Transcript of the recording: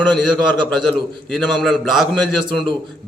నియోజకవర్గ ప్రజలు ఈయన మమ్మల్ని బ్లాక్మెయిల్ చేస్తుండు.